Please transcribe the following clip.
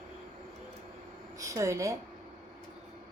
Şöyle.